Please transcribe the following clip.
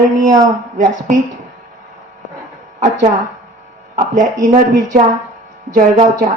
आदरणीय व्यासपीठ, आजच्या आपल्या इनरव्हीलच्या जळगावच्या.